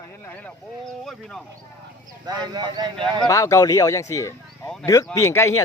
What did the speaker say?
เห็นแล้วเห็นแล้วโอ้ยพี่น้อง ได้เลยได้เลย บ้าวเกาหลีเอาจังซี่ ดึกปิ้งไก่เฮีย